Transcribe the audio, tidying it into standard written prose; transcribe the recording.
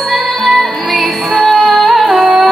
And let me fall.